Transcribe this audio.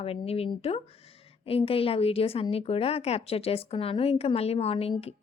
అవన్నీ వింటూ ఇంకా ఇలా వీడియోస్ అన్నీ కూడా క్యాప్చర్ చేసుకున్నాను. ఇంకా మళ్ళీ మార్నింగ్.